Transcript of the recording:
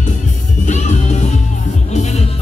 ขอบคุณแม่หนึ่ง